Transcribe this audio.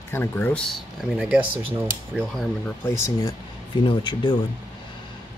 Kind of gross. I mean, I guess there's no real harm in replacing it if you know what you're doing.